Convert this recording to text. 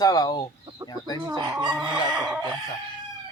Ba oh. Ya, timing sa dito Manila to kumpiyansa.